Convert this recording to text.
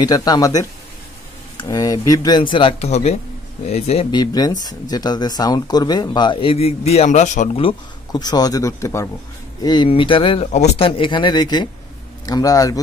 মিটারটা আমাদের ভিব্রেন্সে রাখতে হবে। এই যে ভিব্রেন্স, যেটাতে সাউন্ড করবে বা এই দিক দিয়ে আমরা শটগুলো খুব সহজে ধরতে পারবো। এই মিটারের অবস্থান এখানে রেখে আমরা আসবো।